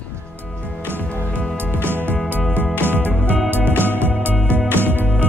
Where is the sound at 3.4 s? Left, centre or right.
Right.